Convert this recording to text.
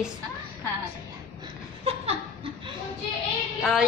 Kalau